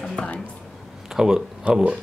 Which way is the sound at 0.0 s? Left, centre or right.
Centre.